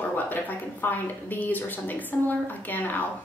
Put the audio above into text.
Or what, but if I can find these or something similar, again, I'll